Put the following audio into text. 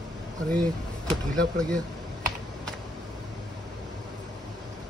अरे तो ढीला पड़ गया।